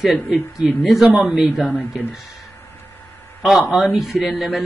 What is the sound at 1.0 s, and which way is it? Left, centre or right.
Speech, right.